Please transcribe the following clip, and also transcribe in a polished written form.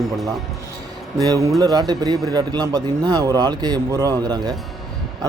பண்ணலாம். இந்த உள்ள ராட்டு பெரிய பெரிய ராட்டுக்கெலாம் பார்த்தீங்கன்னா ஒரு ஆளுக்கே 80 ரூபா வாங்குறாங்க.